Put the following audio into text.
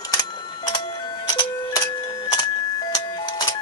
(no speech)